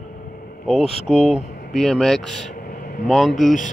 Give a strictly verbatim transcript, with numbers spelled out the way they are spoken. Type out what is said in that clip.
Old school B M X Mongoose.